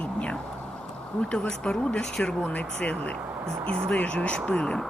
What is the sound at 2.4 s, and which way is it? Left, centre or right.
Speech, left.